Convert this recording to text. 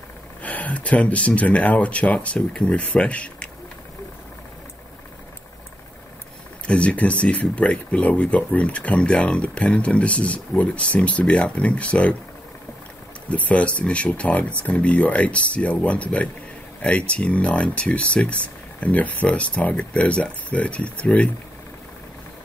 Turn this into an hour chart so we can refresh. As you can see, if you break below, we've got room to come down on the pennant, and this is what it seems to be happening. So the first initial target is going to be your HCL1 today, 18926, and your first target there is at 33.